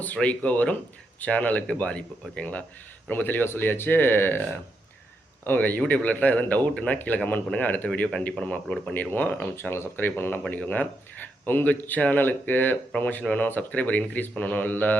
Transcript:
ஸ்ட்ரைக்கோ வரும், சேனலுக்கு பாதிப்பு. ஓகேங்களா? ரொம்ப தெளிவாக சொல்லியாச்சு. ஓகே, யூடியூப்ல எதாவது டவுட்னா கீழே கமெண்ட் பண்ணுங்கள். அடுத்த வீடியோ கண்டிப்பாக நம்ம அப்லோட் பண்ணிடுவோம். நம்ம சேனலை சப்ஸ்கிரைப் பண்ணலாம் பண்ணிக்கோங்க. உங்கள் சேனலுக்கு ப்ரொமோஷன் வேணும், சப்ஸ்கிரைபர் இன்க்ரீஸ் பண்ணணும், இல்லை.